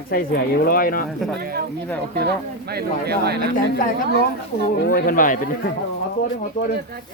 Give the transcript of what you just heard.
ใส่เสื้อเอวลอยเนาะ นี่แหละโอเคแล้ว ไม่ลุงแกว่ายน้ำ แจกใจครับน้อง โอ้ยเพิ่นไหวเป็น ขอตัวหนึ่งขอตัวหนึ่ง